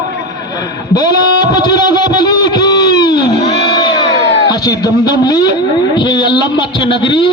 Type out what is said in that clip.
बोला बजरंग बली की. अशी दमदमली ही यल्लम्माची नगरी.